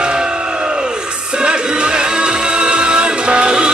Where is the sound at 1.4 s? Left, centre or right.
Right.